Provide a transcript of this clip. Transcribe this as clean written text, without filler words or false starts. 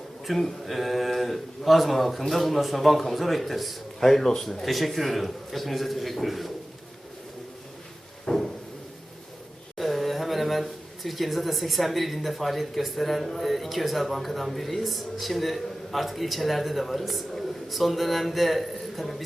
Tüm Pazman halkını da bundan sonra bankamıza bekleriz. Hayırlı olsun efendim. Teşekkür ediyorum. Hepinize teşekkür ediyorum. Hemen hemen Türkiye'nin zaten 81 ilinde faaliyet gösteren iki özel bankadan biriyiz. Şimdi artık ilçelerde de varız. Son dönemde tabii biz